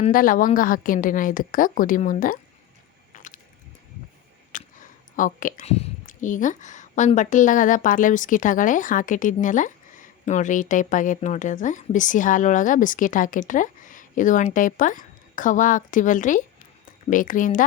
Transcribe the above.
ಒಂದು ಲವಂಗ ಹಾಕೀನಿ ರೀ ನಾ ಇದಕ್ಕೆ ಕುದಿ ಮುಂದೆ. ಓಕೆ, ಈಗ ಒಂದು ಬಟ್ಟಲ್ದಾಗ ಅದ ಪಾರ್ಲೆ ಬಿಸ್ಕಿಟ್ ಆಗಳೆ ಹಾಕಿಟ್ಟಿದ್ನೆಲ್ಲ ನೋಡಿರಿ, ಈ ಟೈಪ್ ಆಗೈತೆ ನೋಡಿರಿ ಅದು. ಬಿಸಿ ಹಾಲೊಳಗೆ ಬಿಸ್ಕಿಟ್ ಹಾಕಿಟ್ರೆ ಇದು ಒಂದು ಟೈಪ ಖವಾ ಹಾಕ್ತೀವಲ್ರಿ ಬೇಕ್ರಿಯಿಂದ.